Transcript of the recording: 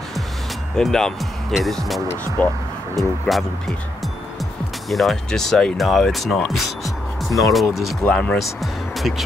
And yeah, this is my little spot, a little gravel pit. You know, just so you know, it's not all just glamorous picture.